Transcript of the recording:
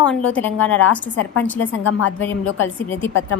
భవన్లో తెలంగాణ రాష్ట్ర సర్పంచ్ల సంఘం ఆధ్వర్యంలో కలిసి వినతి పత్రం.